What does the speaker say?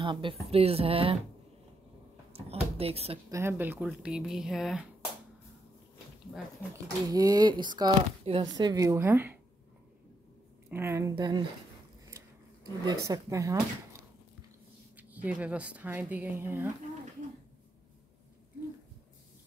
यहाँ पे फ्रिज है, आप देख सकते हैं, बिल्कुल टीवी है बैठने के लिए। ये इसका इधर से व्यू है। एंड then ये देख सकते हैं आप, ये व्यवस्थाएं दी गई हैं यहाँ।